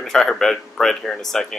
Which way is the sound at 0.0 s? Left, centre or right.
Centre.